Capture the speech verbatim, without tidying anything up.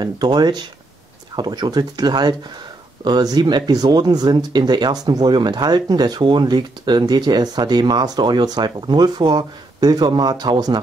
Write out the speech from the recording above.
In Deutsch, ja, deutsche Untertitel halt. Äh, sieben Episoden sind in der ersten Volume enthalten. Der Ton liegt in D T S H D Master Audio zwei Punkt null vor. Bildformat tausend.